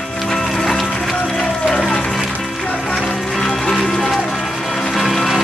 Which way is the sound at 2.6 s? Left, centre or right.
Left.